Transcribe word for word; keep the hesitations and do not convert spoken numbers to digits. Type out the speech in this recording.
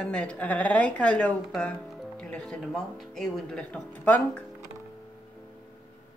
Met Rijka lopen. Die ligt in de mand. Eeuwen ligt nog op de bank.